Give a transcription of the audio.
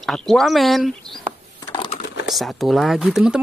Aquaman. Satu lagi teman-teman.